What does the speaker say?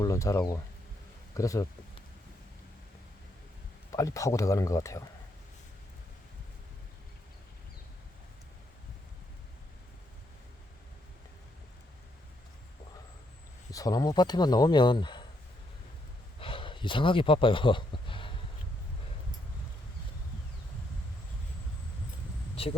물론 자라고 그래서 빨리 파고 들어가는 것 같아요. 소나무 밭에만 나오면 이상하게 바빠요. 지금.